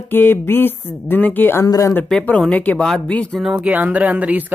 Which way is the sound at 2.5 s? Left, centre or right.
Left.